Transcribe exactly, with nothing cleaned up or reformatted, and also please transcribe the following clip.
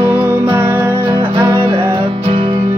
My heart out to you.